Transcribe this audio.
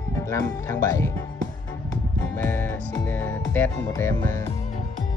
5 tháng 7. Mà xin test một em.